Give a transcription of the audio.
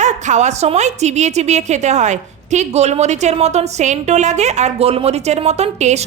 খাওয়ার সময় চিবিয়ে চিবিয়ে খেতে হয়, ঠিক গোলমরিচের মতন সেন্টও লাগে আর গোলমরিচের মতন টেস্ট।